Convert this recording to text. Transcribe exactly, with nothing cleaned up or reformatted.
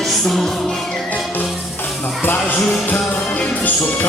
Na plažu tam.